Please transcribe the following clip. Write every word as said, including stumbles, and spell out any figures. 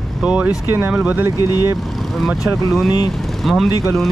तो इसके नेमल बदल के लिए मच्छर कॉलोनी, मोहम्मदी कॉलोनी।